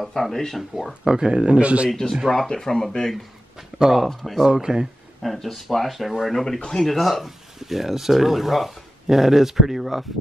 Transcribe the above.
Foundation pour. Okay, and it's just they just dropped it from a big trough, basically. Oh, okay. And it just splashed everywhere. Nobody cleaned it up. Yeah, so it's really rough. Yeah, it is pretty rough.